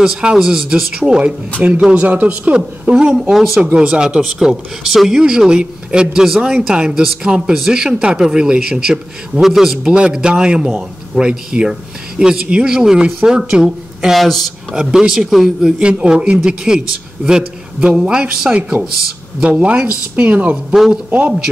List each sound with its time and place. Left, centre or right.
0.0 s speech: centre
3.3 s speech: centre
3.7 s speech: centre
14.1 s speech: centre
14.8 s speech: centre
15.8 s speech: centre
20.7 s speech: centre